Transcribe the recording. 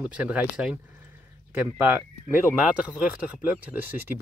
100% rijp zijn. Ik heb een paar middelmatige vruchten geplukt. Dat is dus die.